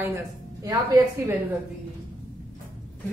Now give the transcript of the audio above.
Minus यहाँ पे x की वैल्यू रख दीजिए।